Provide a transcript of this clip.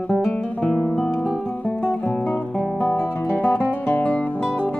(no speech)